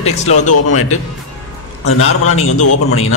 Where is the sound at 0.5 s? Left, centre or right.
Left.